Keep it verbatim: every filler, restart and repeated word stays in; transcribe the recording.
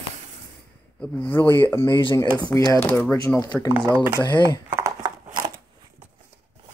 It'd be really amazing if we had the original freaking Zelda, but hey.